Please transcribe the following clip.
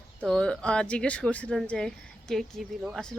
তো জিজ্ঞেস করছিলেন যে কে কি দিল। আসলে।